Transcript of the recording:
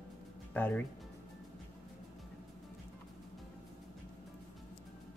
Battery.